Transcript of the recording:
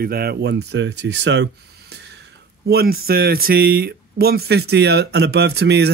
There at 130. So 130, 150 and above to me is a